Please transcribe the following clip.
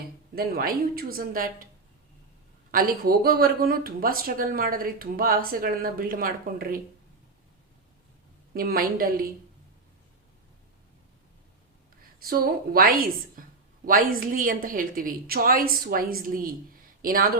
Then why you chosen that? ಅಲ್ಲಿಗೆ ಹೋಗೋವರೆಗೂ ತುಂಬ ಸ್ಟ್ರಗಲ್ ಮಾಡಿದ್ರಿ, ತುಂಬ ಆಸೆಗಳನ್ನು ಬಿಲ್ಡ್ ಮಾಡ್ಕೊಂಡ್ರಿ ನಿಮ್ಮ ಮೈಂಡಲ್ಲಿ. ಸೊ ವೈಸ್ಲಿ ಅಂತ ಹೇಳ್ತೀವಿ, ಚಾಯ್ಸ್ ವೈಸ್ಲಿ. ಏನಾದರೂ.